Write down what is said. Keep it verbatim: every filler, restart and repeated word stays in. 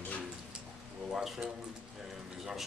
We will watch film, and he's gonna